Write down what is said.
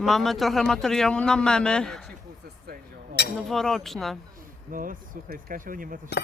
Mamy trochę materiału na memy noworoczne. No słuchaj, z Kasią nie ma co się.